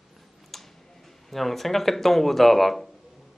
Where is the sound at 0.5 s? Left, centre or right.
Centre.